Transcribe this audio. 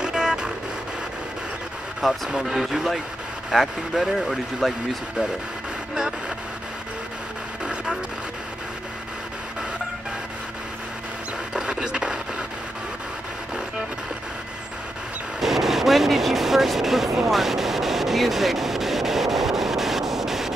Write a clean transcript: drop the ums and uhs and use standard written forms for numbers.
Pop Smoke, did you like acting better or did you like music better? When did you first perform music?